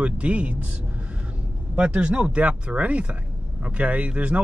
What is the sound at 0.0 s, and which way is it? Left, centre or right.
Speech, right.